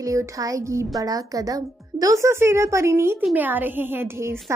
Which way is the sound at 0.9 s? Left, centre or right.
Right.